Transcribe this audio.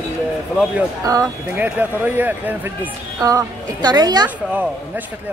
في الأبيض. البتنجانيه تلاقيها طرية، تلاقيها ما فيهاش بذر. الطريه. الناشفه، الناشفه تلاقيها.